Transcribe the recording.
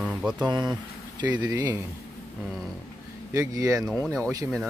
보통 저희들이 여기에 농원에 오시면은.